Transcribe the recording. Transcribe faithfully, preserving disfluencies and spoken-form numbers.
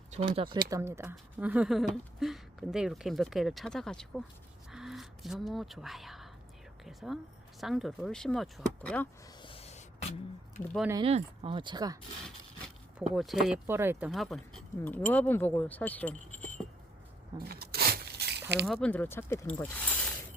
저 혼자 그랬답니다. 근데 이렇게 몇 개를 찾아가지고 너무 좋아요. 이렇게 해서 쌍두를 심어 주었고요. 음, 이번에는 어, 제가 보고 제일 예뻐라 했던 화분, 음, 이 화분 보고 사실은 어, 다른 화분들을 찾게 된 거죠.